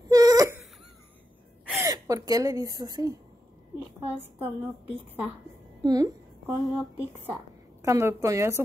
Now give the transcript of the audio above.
¿Por qué le dices así? Because comió pizza. ¿Mm? Comió pizza. Cuando comió su